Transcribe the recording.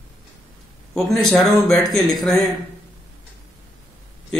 वो अपने शहरों में बैठ के लिख रहे हैं।